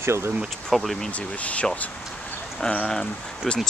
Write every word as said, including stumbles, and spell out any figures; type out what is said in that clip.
Killed him, which probably means he was shot. Um, he was in.